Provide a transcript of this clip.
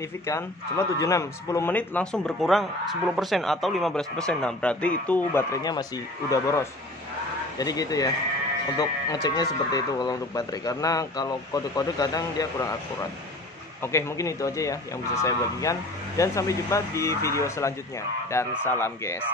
Signifikan, cuma 76, 10 menit langsung berkurang 10% atau 15%. Nah, berarti itu baterainya masih udah boros. Jadi gitu ya, untuk ngeceknya seperti itu kalau untuk baterai, karena kalau kode-kode kadang dia kurang akurat. Oke, mungkin itu aja ya yang bisa saya bagikan, dan sampai jumpa di video selanjutnya, dan salam GS.